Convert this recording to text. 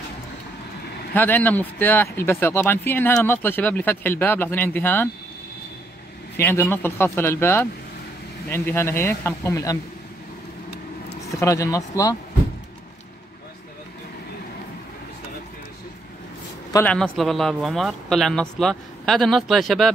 هذا عندنا مفتاح البساطة. طبعا في عندنا هنا النصلة شباب لفتح الباب، لاحظين عندي هان في عندي النصلة الخاصة للباب اللي عندي هنا هيك. حنقوم الآن باستخراج النصلة. طلع النصلة والله أبو عمر، طلع النصلة. هذه النصلة يا شباب.